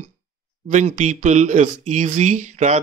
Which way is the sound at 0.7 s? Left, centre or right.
Right.